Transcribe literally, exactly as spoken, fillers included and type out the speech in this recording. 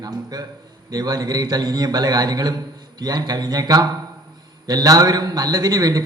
നമുക്ക് ദൈവം അനുഗ്രഹിച്ചാൽ ഇനിയും പല കാര്യങ്ങളും ചെയ്യാൻ കഴിഞ്ഞേക്കാം. എല്ലാവരും നല്ലതിന് വേണ്ടി.